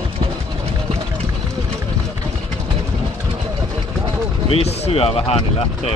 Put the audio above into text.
Vissyä vähän, niin lähtee.